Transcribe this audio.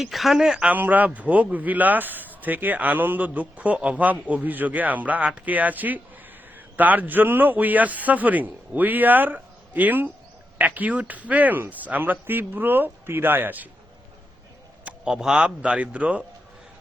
এইখানে আমরা ভোগ বিলাস থেকে আনন্দ, দুঃখ, অভাব, অভিযোগে আমরা আটকে আছি। তার জন্য we are suffering, we are in acute pains, আমরা তীব্র পীড়ায় আছি। অভাব, দারিদ্র।